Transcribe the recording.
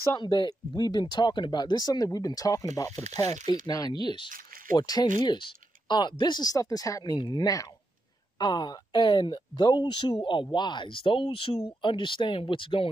Something that we've been talking about. This is something that we've been talking about for the past 8, 9 years or 10 years. This is stuff that's happening now. And those who are wise, those who understand what's going